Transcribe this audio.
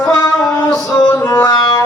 Fauzul.